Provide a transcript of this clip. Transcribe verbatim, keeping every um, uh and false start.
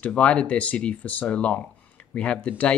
Divided their city for so long. We have the day.